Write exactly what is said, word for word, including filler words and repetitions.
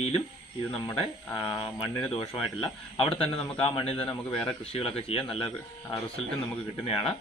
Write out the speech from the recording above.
ഇത് നമ്മുടെ മണ്ണിന് ദോഷമായിട്ടില്ല. അവിടെ തന്നെ നമുക്ക് ആ മണ്ണിൽ തന്നെ നമുക്ക് വേറെ കൃഷികളൊക്കെ ചെയ്യാൻ നല്ല റിസൾട്ടും നമുക്ക് കിട്ടുന്നതാണ്.